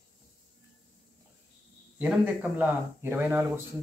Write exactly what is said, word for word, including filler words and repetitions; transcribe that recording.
ఎనిమిది ఎక్కంలా ఇరవై నాలుగు వస్తుంది.